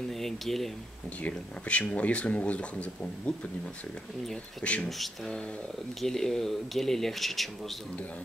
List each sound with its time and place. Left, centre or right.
0.1 s speech: centre
1.2 s speech: left
4.8 s speech: centre